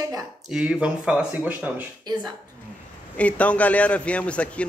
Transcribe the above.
Chegar. E vamos falar se gostamos. Exato. Então, galera, viemos aqui.